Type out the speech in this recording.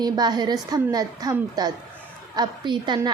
बाहेरच थांबतात. आप्पी त्यांना.